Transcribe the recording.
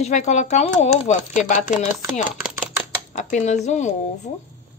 A gente vai colocar um ovo, ó, fiquei batendo assim, ó. Apenas um ovo.